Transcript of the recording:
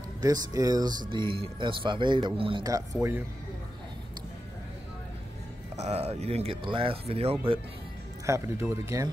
This is the S5A that we went and got for you. You didn't get the last video, but happy to do it again.